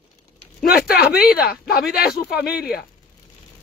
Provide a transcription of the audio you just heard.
Nuestras vidas, la vida de su familia.